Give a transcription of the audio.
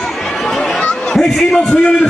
Heeft iemand van jullie de